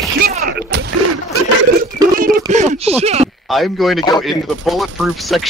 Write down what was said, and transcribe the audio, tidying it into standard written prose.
I'm going to go into the bulletproof section.